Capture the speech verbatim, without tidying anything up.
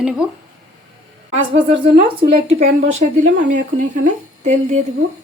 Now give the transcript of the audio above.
নেব। মাছ ভাজার জন্য চুলে একটি প্যান বসাই দিলাম। আমি এখন এখানে তেল দিয়ে দেব।